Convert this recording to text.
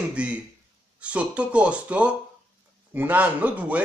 Vendi sotto costo un anno o due.